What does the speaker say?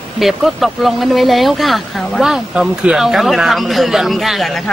แบบก็ตกลงกันไว้แล้วค่ะ ว่า ทำเขื่อนกั้นน้ำ ทำเขื่อนค่ะ นะคะ